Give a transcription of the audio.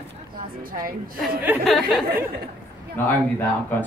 That hasn't changed. Not only that, I'm going